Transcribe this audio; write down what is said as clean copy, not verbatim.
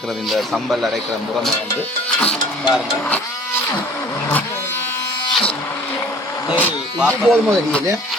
இந்த சம்பல் அரைக்கிற முறைமை வந்து பாருங்க. போதுமா தெரியல.